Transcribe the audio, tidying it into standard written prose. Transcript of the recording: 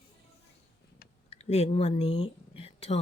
เลขงวดนี้แอดชอบ